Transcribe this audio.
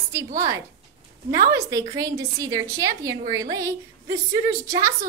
Blood. Now as they craned to see their champion where he lay, the suitors jostled.